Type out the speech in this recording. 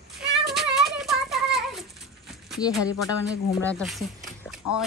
ये Harry Potter बन के घूम रहा है तब से। और।